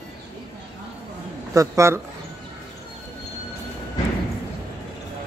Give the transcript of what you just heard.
तत्पर।